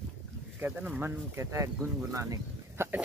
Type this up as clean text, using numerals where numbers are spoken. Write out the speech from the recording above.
कहते हैं ना, मन कहता है गुनगुनाने।